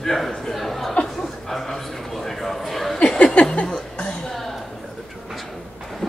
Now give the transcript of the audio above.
Yeah. I'm just gonna pull the thing off. All right. Yeah, they're totally screwed.